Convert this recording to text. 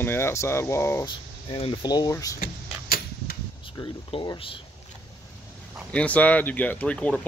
On the outside walls and in the floors. Screwed, of course. Inside, you've got 3/4